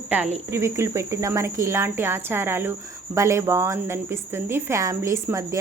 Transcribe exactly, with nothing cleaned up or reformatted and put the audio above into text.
పుట్టాలి. పూర్వీకులు పెట్టిన మనకి ఇలాంటి ఆచారాలు భలే బాగుందనిపిస్తుంది. ఫ్యామిలీస్ మధ్య.